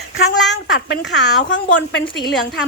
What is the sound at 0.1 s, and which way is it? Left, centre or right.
Speech, left.